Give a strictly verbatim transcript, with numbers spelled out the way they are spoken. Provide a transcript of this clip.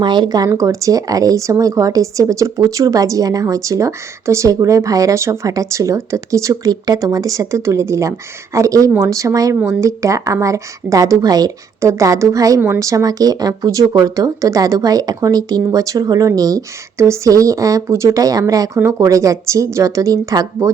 মায়ের গান করছে। আর এই সময় ঘট এসছে, এবছর প্রচুর বাজি আনা হয়েছিল, তো সেগুলোই ভাইয়েরা সব ফাটাচ্ছিল। তো কিছু ক্লিপটা তোমাদের সাথে তুলে দিলাম। আর এই মনসা মায়ের মন্দিরটা আমার দাদু ভাইয়ের। তো দাদু ভাই মনসা মাকে পুজো করতো। তো দাদু ভাই এখন এই তিন বছর হলো নেই, তো সেই পুজোটাই আমরা এখনও করে যাচ্ছি যতদিন থাকবো।